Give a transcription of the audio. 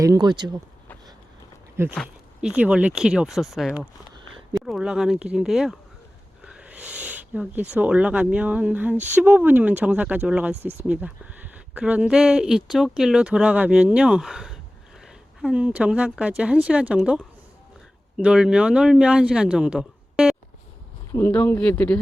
낸 거죠. 여기 이게 원래 길이 없었어요. 올라가는 길인데요. 여기서 올라가면 한 15분이면 정상까지 올라갈 수 있습니다. 그런데 이쪽 길로 돌아가면요, 한 정상까지 1시간 정도? 놀며 놀며 1시간 정도. 운동기들이.